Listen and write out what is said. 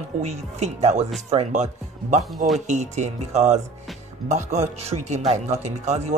Who he think that was his friend, but Bakugo hate him because Bakugo treat him like nothing because he